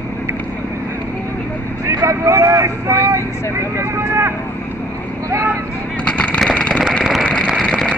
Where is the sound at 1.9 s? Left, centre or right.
Right.